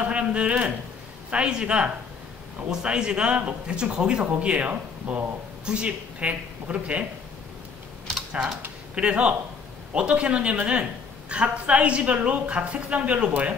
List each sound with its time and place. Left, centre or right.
0.0 s a woman's voice: centre
8.9 s a woman's voice: centre